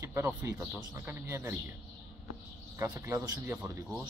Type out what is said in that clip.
Εκεί πέρα ο φίλτατος να κάνει μια ενέργεια. Κάθε κλάδος είναι διαφορετικός.